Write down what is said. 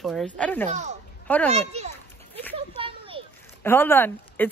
Forest. I don't know. Hold on. Hold on. It's